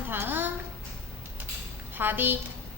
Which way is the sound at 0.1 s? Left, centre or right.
Right.